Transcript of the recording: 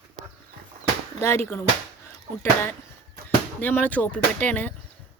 ഇതായിരിക്കണം മുട്ടയിടാൻ. ഇത് നമ്മളെ ചോപ്പിപ്പെട്ടയാണ്.